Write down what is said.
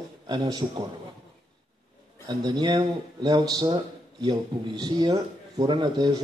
Anà a socórrer. En Daniel, l'Elsa i el policia foren atesos.